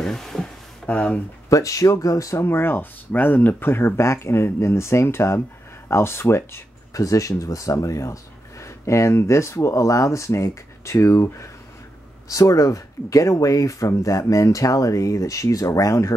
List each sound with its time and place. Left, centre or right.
0.0 s a sound: centre
0.8 s speech: left
1.5 s speech: left
2.4 s speech: left
6.9 s speech: left
9.7 s speech: left
12.3 s speech: left